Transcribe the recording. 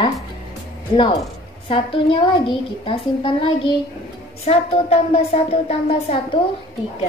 0. Satunya lagi kita simpan lagi. 1 tambah 1 tambah 1, 3.